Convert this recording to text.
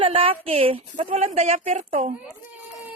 Lalaki. Ba't walang diaper to?